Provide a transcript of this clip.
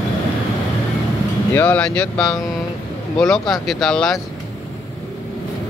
Yo lanjut Bang Buluk ah, kita las.